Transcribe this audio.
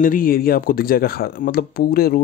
Greenery area आपको दिख जाएगा, मतलब पूरे रोड।